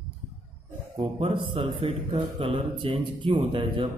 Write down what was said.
copper sulphate का colour change क्यों होता है जब